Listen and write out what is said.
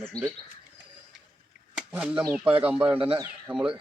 നല്ല മൂപ്പായ കമ്പായതുകൊണ്ട് തന്നെ നമ്മൾ